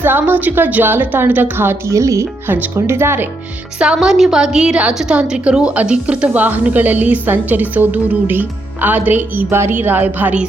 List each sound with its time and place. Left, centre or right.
0.0 s a woman's voice: right
1.9 s speech: right
2.7 s speech: right
3.8 s a woman's voice: centre; by 10.3 s right